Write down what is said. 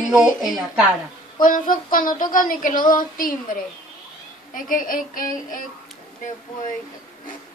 No en la cara. Cuando tocan ni que los dos timbres. Es que después.